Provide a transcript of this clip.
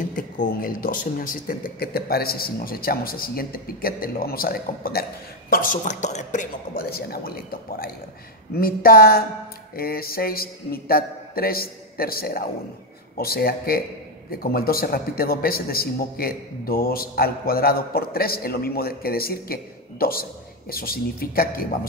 Con el 12, mi asistente, ¿qué te parece si nos echamos el siguiente piquete? Lo vamos a descomponer por su factor primo, como decía mi abuelito por ahí, ¿verdad? Mitad 6, mitad 3, tercera 1. O sea que, como el 2 se repite dos veces, decimos que 2 al cuadrado por 3 es lo mismo que decir que 12. Eso significa que vamos